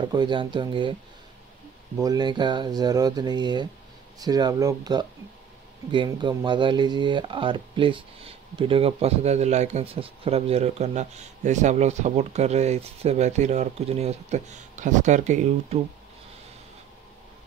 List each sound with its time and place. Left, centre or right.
0.0 s speech: centre
2.0 s speech: centre